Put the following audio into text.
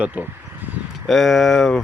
Каток.